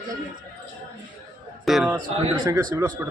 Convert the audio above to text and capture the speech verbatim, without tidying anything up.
Sukhwinder Singh, civil hospital.